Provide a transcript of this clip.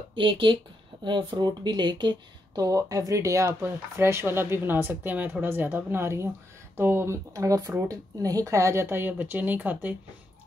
एक एक फ्रूट भी लेके तो एवरी डे आप फ्रेश वाला भी बना सकते हैं। मैं थोड़ा ज़्यादा बना रही हूँ, तो अगर फ्रूट नहीं खाया जाता या बच्चे नहीं खाते।